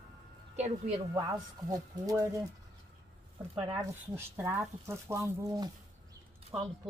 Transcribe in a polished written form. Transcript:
Quero ver o vaso que vou pôr, preparar o substrato para quando pôr.